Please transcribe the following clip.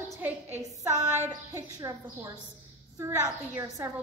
Take a side picture of the horse throughout the year several